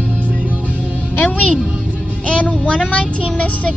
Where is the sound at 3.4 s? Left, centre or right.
Left.